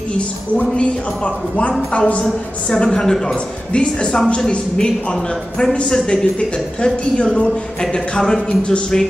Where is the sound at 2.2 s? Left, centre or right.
Centre.